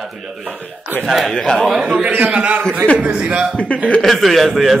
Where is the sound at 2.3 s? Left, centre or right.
Right.